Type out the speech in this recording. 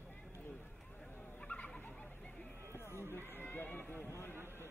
Ligne dessus, Garot.